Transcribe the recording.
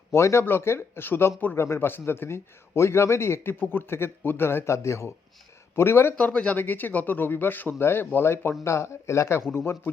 ময়না ব্লকের সুদামপুর গ্রামের বাসিন্দা তিনি। ওই গ্রামেরই একটি পুকুর থেকে উদ্ধার হয় তার দেহ। পরিবারের তরফে জানা গিয়েছে, গত রবিবার সন্ধ্যায় বলাইপন্ডা এলাকায় হনুমান